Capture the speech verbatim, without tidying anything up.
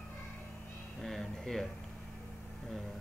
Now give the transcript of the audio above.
And here uh,